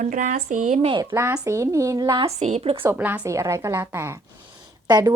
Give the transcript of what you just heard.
ราศีเมษราศีมีนราศีพฤษภราศีอะไรก็แล้วแต่ แต่ด